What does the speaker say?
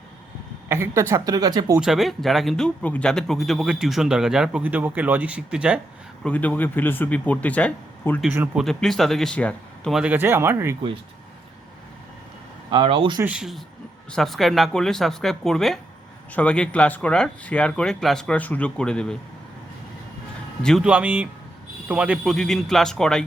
এক একটা ছাত্রের কাছে পৌঁছাবে, যারা কিন্তু যাদের প্রকৃতপক্ষে টিউশন দরকার, যারা প্রকৃতপক্ষে লজিক শিখতে চায়, প্রকৃতপক্ষে ফিলোসফি পড়তে চায়, ফুল টিউশন পড়তে, প্লিজ তাদেরকে শেয়ার, তোমাদের কাছে আমার রিকোয়েস্ট। আর অবশ্যই সাবস্ক্রাইব না করলে সাবস্ক্রাইব করবে, সবাইকে ক্লাস করার, শেয়ার করে ক্লাস করার সুযোগ করে দেবে। যেহেতু আমি তোমাদের প্রতিদিন ক্লাস করাই।